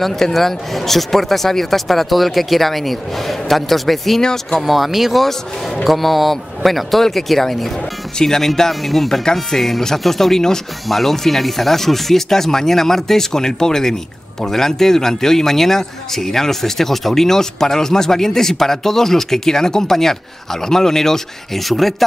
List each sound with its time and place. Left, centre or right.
0.0 s speech: centre
4.2 s a man's voice: centre
4.6 s a man's voice: centre